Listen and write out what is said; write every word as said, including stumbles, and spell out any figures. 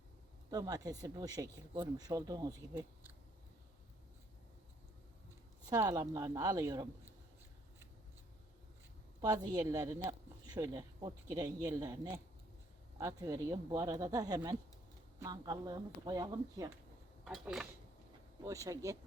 Domatesi bu şekil görmüş olduğunuz gibi sağlamlarını alıyorum. Bazı yerlerine şöyle kurt giren yerlerine atıveriyorum. Bu arada da hemen mangallığımızı koyalım ki ateş boşa gitmesin.